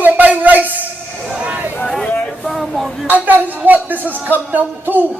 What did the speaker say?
Go buy rice. And that is what this has come down to.